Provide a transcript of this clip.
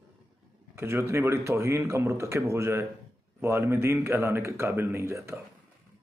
कि जो इतनी बड़ी तौहीन का मुर्तकिब हो जाए वो आलिम दीन कहलाने के काबिल नहीं रहता।